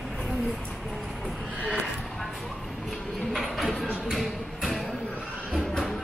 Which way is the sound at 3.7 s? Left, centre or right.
Centre.